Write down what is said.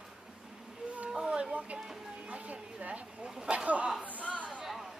Oh, I walk it. I can't do that. I have horrible balance.